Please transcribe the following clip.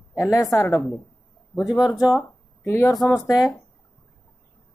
LSRW। ବୁଝିପାରୁଛ? କ୍ଲିଅର ସମସ୍ତେ?